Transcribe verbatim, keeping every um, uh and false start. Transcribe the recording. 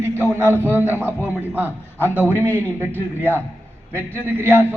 உன்னால சுதந்திரமா போக முடியுமா? அந்த உரிமையை நீ பெற்றிருக்கிறியா? பெற்றிருக்கிறியா?